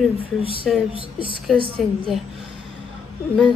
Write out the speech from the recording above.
Selbst disgusting.